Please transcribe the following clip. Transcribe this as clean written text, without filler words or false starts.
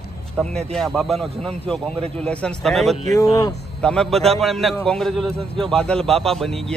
તમને ત્યાં બાબાનો જન્મ થયો, કોંગ્રેચ્યુલેશન્સ. તમે બધા પણ એમને કોંગ્રેચ્યુલેશન્સ કહો, બાદલ બાપા બની ગયા.